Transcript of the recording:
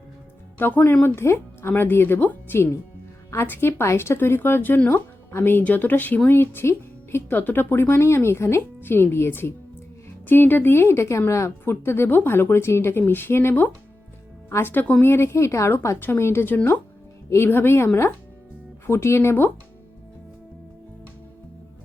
তখন এর মধ্যে আমরা দিয়ে দেব চিনি। আজকে পায়েসটা তৈরি করার জন্য আমি যতটা সিমই নিচ্ছি ঠিক ততটা পরিমাণেই আমি এখানে চিনি দিয়েছি। চিনিটা দিয়ে এটাকে আমরা ফুটতে দেব, ভালো করে চিনিটাকে মিশিয়ে নেব। আঁচটা কমিয়ে রেখে এটা আরও 5-6 মিনিটের জন্য এইভাবেই আমরা ফুটিয়ে নেব।